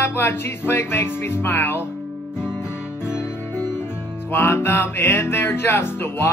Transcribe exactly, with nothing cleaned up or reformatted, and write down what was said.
Blah, cheese flake makes me smile. Squat them in there just a while.